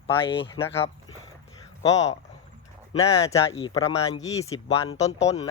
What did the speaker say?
ไปนะครับ ก็ น่าจะอีกประมาณ 20 วันต้นๆ